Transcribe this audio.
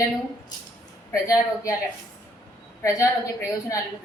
ప్రజారోగ్య ప్రయోజనాలను.